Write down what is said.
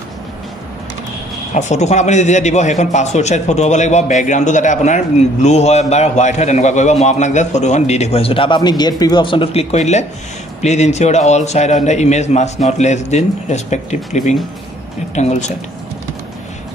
আৰু ফটোখন আপুনি যেতিয়া দিব, সেইখন passport size photo হ'ব লাগিব। বেকগ্ৰাউণ্ডটো যাতে আপোনাৰ ব্লু হয় বা হোৱাইট হয়, তেনেকুৱা কৰিব। মই আপোনাক জাষ্ট ফটোখন দি দেখুৱাইছোঁ। তাৰপৰা আপুনি গেট প্ৰিভিউ অপশ্যনটোত ক্লিক কৰি দিলে, "Please ensure the all side on the image must not less than respective clipping rectangle side."